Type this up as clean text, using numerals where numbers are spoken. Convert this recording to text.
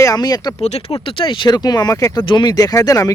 আমি একটা প্রজেক্ট করতে চাই, সেরকম আমাকে একটা জমি দেখায় দেন, আমি।